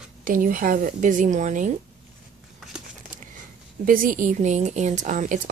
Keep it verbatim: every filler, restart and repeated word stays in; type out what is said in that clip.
Then you have Busy Morning, Busy Evening, and um, it's